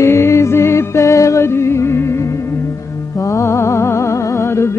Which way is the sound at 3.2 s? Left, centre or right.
Left.